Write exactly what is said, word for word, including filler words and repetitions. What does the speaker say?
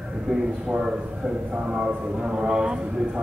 And things as far as taking time out to run routes, to get time.